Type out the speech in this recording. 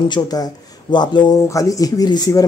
होता है वो आप लोगों को खाली ईवी रिसीवर।